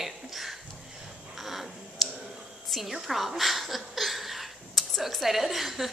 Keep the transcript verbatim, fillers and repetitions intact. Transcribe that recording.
Um, senior prom. So excited.